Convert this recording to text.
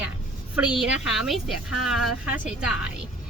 ฟรีนะคะ ไม่เสียค่าใช้จ่าย